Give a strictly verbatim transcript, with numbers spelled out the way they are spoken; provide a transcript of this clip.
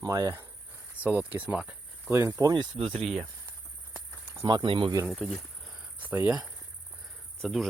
Має солодкий смак. Коли він повністю дозріє, смак неймовірний тоді стає. Це дуже.